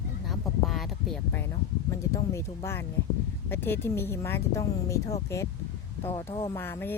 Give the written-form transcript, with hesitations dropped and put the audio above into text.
น้ำประปาถ้าเปรียบไปเนาะมันจะต้องมีทุกบ้านไงประเทศที่มีหิมะจะต้องมีท่อแก๊สต่อท่อมาไม่ใช่